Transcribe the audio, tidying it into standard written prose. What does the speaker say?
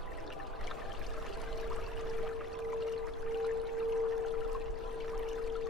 (no speech)